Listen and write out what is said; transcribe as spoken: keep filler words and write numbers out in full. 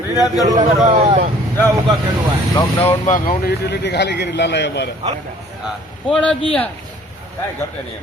લોકડાઉનમાં ઘઉંની યુટિલિટી ખાલી કરી લાલાએ અમારે. સોળ અગિયાર. કાંઈ ઘટે નહીં.